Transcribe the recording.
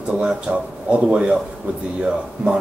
The laptop all the way up with the monitor.